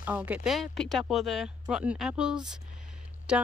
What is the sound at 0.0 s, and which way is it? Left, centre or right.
Speech, centre.